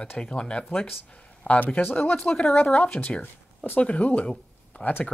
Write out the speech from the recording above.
Take on Netflix, because let's look at our other options here. Let's look at Hulu. That's a